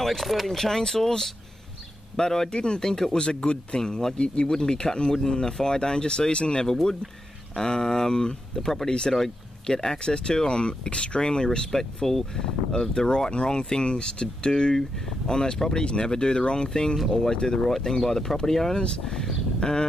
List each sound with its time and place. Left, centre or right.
0.0 s speech: centre
2.5 s speech: left
2.8 s speech: centre
6.7 s speech: centre
8.6 s speech: centre
9.9 s speech: left
11.7 s speech: centre
12.4 s speech: left
17.6 s speech: centre